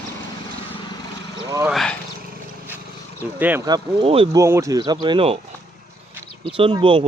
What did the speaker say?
โอ้ย หนึ่งแต้มครับ โอ้ย บ่วงบ่ถืกครับพี่น้อง มันส้นบ่วง